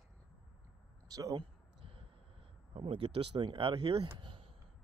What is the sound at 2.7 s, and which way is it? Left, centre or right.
Speech, right.